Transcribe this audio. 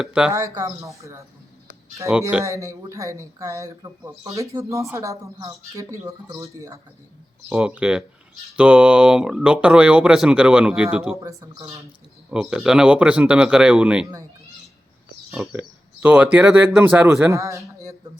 શકતા? કાંઈ કામ ન કરાતું, કાંઈ બેહાય નહીં, ઉઠાય નહીં, કાંઈ એટલું પગથિયું જ ન સડાતું ને. હા, કેટલી વખત રોતી આખા દી. ઓકે, તો ડૉક્ટરોએ ઓપરેશન કરવાનું કીધું હતું? ઓપરેશન કરવાનું કીધું. ઓકે, તો અને ઓપરેશન તમે કરાવ્યું નહીં? નહીં કર્યું. ઓકે, તો અત્યારે તો એકદમ સારું છે ને? હા, એકદમ.